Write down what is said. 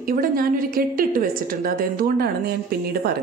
ഇവിടെ ഞാനൊരു കെട്ടിട്ട് വെച്ചിട്ടുണ്ട്. അതെന്തുകൊണ്ടാണെന്ന് ഞാൻ പിന്നീട് പറഞ്ഞു.